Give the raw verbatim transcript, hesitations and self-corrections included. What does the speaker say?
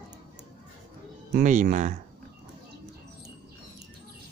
密码。